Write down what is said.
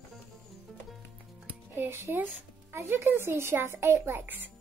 Here she is. As you can see, she has 8 legs.